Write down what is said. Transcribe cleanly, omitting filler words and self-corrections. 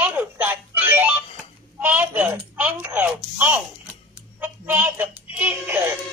Motorcycle, mother, uncle, aunt, brother, sister.